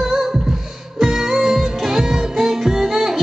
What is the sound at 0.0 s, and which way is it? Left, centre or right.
Music, centre.